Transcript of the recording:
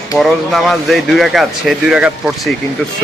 ফরজ নামাজ যেই দুই রাকাত সেই দুই রাকাত পড়ছি, কিন্তু।